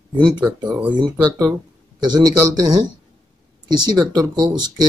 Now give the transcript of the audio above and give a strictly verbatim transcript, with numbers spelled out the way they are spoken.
Unit vector. और unit vector कैसे निकालते हैं? किसी वेक्टर को उसके।